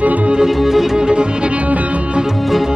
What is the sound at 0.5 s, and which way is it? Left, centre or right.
Music, centre.